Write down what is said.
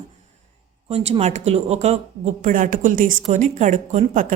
కొంచెం అటుకులు, ఒక గుప్పెడు అటుకులు తీసుకొని కడుక్కొని పక్కన.